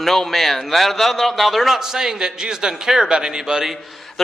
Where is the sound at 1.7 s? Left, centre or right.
Centre.